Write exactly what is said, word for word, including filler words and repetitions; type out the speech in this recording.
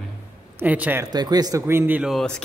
E certo, è questo quindi lo